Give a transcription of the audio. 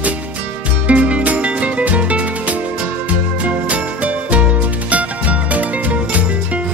(no speech)